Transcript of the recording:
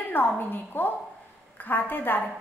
Nominee को खातेदार।